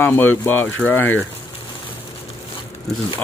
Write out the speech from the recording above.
Limeoak box right here. This is